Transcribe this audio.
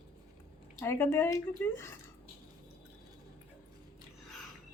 High କରିଦିଅ, high କରିଦିଅ।